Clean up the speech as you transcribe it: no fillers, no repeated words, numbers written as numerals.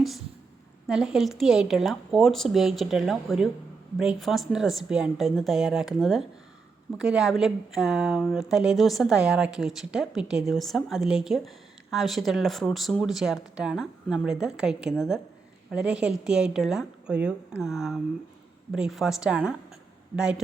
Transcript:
നല്ല ഹെൽത്തി ആയിട്ടുള്ള ഓട്സ് ഉപയോഗിച്ചിട്ടുള്ള ഒരു ബ്രേക്ക്ഫാസ്റ്റിന്റെ റെസിപ്പിയാണ് കേട്ടോ ഇന്ന് തയ്യാറാക്കുന്നത്. നമുക്ക് രാവിലെ തലേദിവസം തയ്യാറാക്കി വെച്ചിട്ട് പിറ്റേ ദിവസം അതിലേക്ക് ആവശ്യത്തിനുള്ള ഫ്രൂട്ട്സും കൂടി ചേർത്തിട്ടാണ് നമ്മളിത് കഴിക്കുന്നത്. വളരെ ഹെൽത്തി ആയിട്ടുള്ള ഒരു ബ്രേക്ക്ഫാസ്റ്റാണ്. ഡയറ്റ്.